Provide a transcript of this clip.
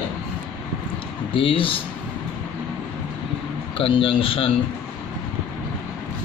This conjunction.